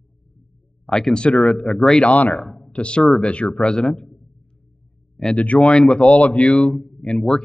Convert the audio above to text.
I consider it a great honor to serve as your president and to join with all of you in working.